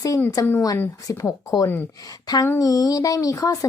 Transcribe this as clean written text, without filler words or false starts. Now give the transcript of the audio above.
สิ้นจำนวน 16 คน ทั้งนี้ได้มีข้อเส